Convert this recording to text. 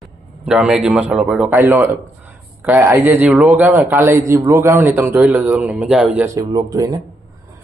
જો આ મેગી મસાલો પડ્યો. કાલનો આજે જે વ્લોગ આવે, કાલે જે વ્લોગ આવે ને, તમે જોઈ લેજો, તમને મજા આવી જશે વ્લોગ જોઈને.